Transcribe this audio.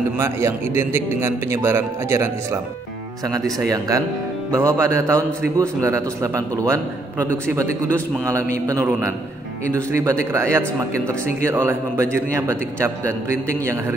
Demak yang identik dengan penyebaran ajaran Islam. Sangat disayangkan bahwa pada tahun 1980-an produksi batik Kudus mengalami penurunan. Industri batik rakyat semakin tersingkir oleh membanjirnya batik cap dan printing yang